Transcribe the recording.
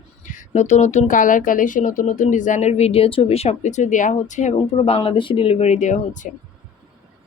নতুন নতুন colour collection, নতুন নতুন ডিজাইনের ভিডিও, ছবি সব কিছু দেওয়া হচ্ছে এবং পুরো বাংলাদেশে ডেলিভারি দেওয়া হচ্ছে।